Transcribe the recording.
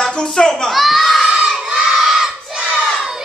Kusoma.